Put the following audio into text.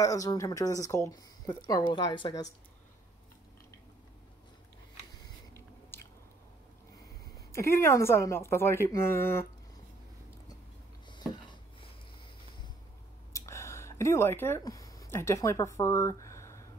That was room temperature. This is cold with ice, I guess. I keep getting it on the side of my mouth. That's why I keep. I do like it. I definitely prefer.